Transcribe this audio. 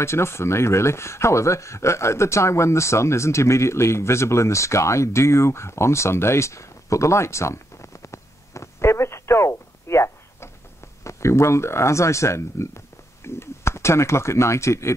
Enough for me, really. However, at the time when the sun isn't immediately visible in the sky, do you, on Sundays, put the lights on? If it's dull, yes. Well, as I said, 10 o'clock at night, it